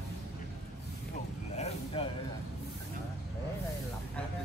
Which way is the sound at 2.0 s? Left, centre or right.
Centre.